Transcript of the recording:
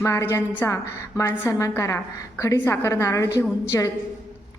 महाराजांचा मानसन्मान करा. खडीसाखर नारळ घेऊन.